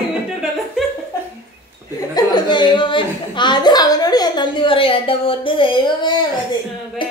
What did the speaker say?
ദൈവമേ, ആദ്യം അവനോട് ഞാൻ നന്ദി പറയാം. എന്റെ പൊന്ന് ദൈവമേ മതി.